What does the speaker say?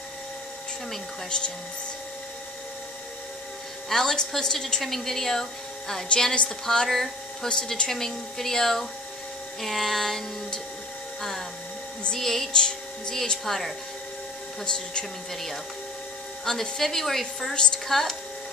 Trimming questions. Alex posted a trimming video. Janice the Potter posted a trimming video. And ZH Potter posted a trimming video. On the February 1st cup,